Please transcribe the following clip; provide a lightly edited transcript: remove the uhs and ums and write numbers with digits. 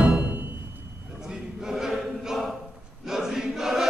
La zingarella, la zingarella.